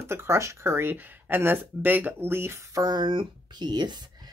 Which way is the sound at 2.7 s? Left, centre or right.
Right.